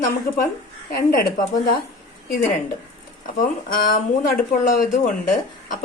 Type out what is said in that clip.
നമുക്കിപ്പം രണ്ടടുപ്പ്, അപ്പം എന്താ ഇത് രണ്ടും, അപ്പം മൂന്നടുപ്പുള്ളതും ഉണ്ട്. അപ്പം.